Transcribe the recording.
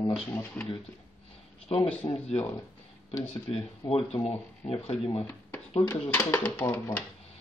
Нашем отпугивателе. Что мы с ним сделали? В принципе, вольт ему необходимо столько же, сколько Powerbank.